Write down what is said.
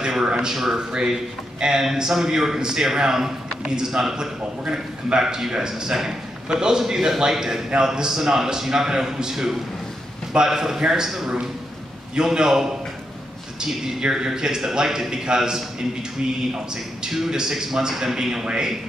They were unsure or afraid. And some of you are going to stay around, it means it's not applicable. We're going to come back to you guys in a second. But those of you that liked it, now this is anonymous, you're not going to know who's who, but for the parents in the room, you'll know your kids that liked it because in between, I'll say 2 to 6 months of them being away,